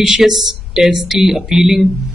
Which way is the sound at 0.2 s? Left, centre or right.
Centre.